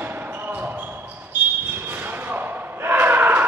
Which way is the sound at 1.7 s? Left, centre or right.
Right.